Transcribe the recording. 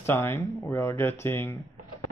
Time we are getting.